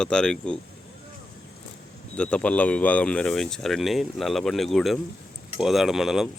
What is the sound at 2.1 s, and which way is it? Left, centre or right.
Speech, centre.